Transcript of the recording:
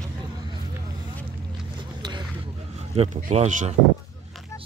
Lijepa plaža.